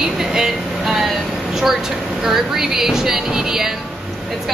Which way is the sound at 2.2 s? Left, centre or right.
Centre.